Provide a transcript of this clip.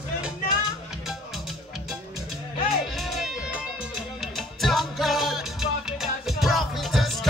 Thank God, the prophet has